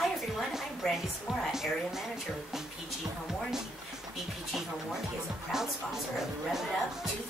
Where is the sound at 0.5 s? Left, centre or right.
Centre.